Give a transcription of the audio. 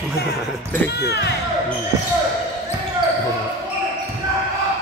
Thank you.